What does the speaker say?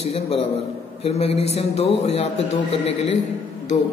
Oxygen बराबर, फिर magnesium 2 और यहाँ पे 2 करने के लिए 2।